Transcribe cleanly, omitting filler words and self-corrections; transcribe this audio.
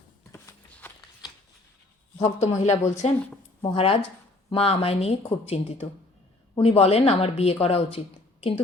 ভক্ত মহিলা বলছেন, মহারাজ, মা আমায় নিয়ে খুব চিন্তিত। উনি বলেন আমার বিয়ে করা উচিত, কিন্তু